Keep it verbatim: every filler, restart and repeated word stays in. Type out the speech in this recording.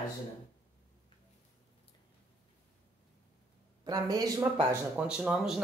Para a mesma página, continuamos.